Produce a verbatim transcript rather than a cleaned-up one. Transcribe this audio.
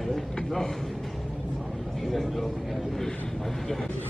No.